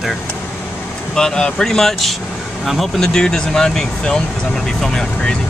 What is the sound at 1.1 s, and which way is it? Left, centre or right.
Speech, centre.